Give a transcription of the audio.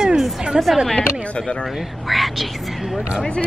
I said that at the beginning. Said that already? We're at Jason's. Why is it